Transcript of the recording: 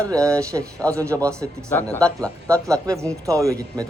Şey, az önce bahsettik seninle. Dak Lak. Dak Lak ve Vung Tao'ya gitmedim.